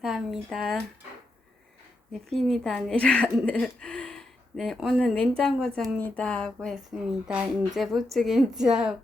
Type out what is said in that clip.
감사합니다. 네, 핀이 다 내려왔네요. 네, 오늘 냉장고 정리도 하고 했습니다. 이제 부추김치하고.